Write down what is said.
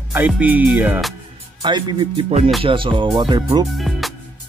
IP54 na siya, so waterproof.